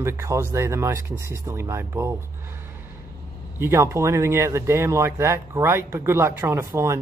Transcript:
Because they're the most consistently made balls. You go and pull anything out of the dam like that, great, but good luck trying to find